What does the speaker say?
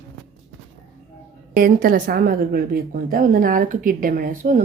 ಎಂತೆಲ್ಲ ಸಾಮಗ್ರಿಗಳು ಬೇಕು ಅಂತ, ಒಂದು 4 ಗಿಡ್ಡೆ ಮೆಣಸು, ಒಂದು